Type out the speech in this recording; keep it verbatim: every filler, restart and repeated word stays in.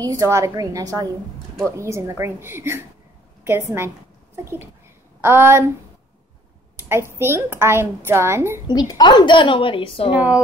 Used a lot of green. I saw you using the green. Okay, this is mine. So cute. Um, I think I am done. We, I'm done already, so. No.